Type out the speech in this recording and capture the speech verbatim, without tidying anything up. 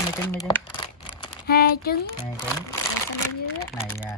Mấy trứng, mấy trứng? Hai trứng. Hai trứng. Này.